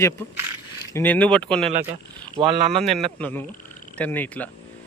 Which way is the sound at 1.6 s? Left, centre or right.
Right.